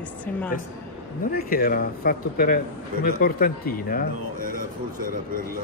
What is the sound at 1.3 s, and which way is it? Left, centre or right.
Speech, left.